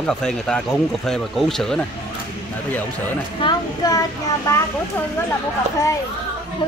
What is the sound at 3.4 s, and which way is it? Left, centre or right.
Speech, centre.